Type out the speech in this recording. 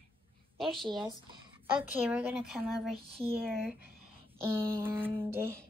There she is. Okay, we're gonna come over here and